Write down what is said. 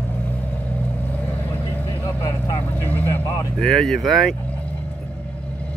Like he's been up at a time or two with that body. Yeah, you think?